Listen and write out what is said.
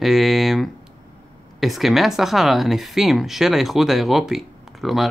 הסכמי הסחר הענפים של האיחוד האירופי, כלומר